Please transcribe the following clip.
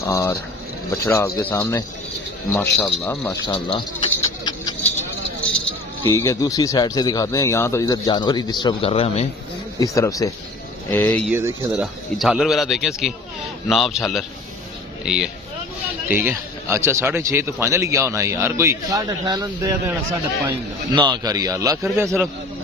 और बछड़ा आपके सामने, माशाल्लाह माशाल्लाह। ठीक है, दूसरी साइड से दिखाते हैं, यहाँ तो इधर जानवर ही डिस्टर्ब कर रहे हैं हमें इस तरफ से। ये देखें ज़रा, ये झालर वगैरह देखें इसकी, नाप झालर ये, ठीक है। अच्छा 6.5 तो फाइनली क्या होना है यार, कोई साढ़े फैलन दे देना 5.5 ना कर यार, लाख रुपया सिर्फ।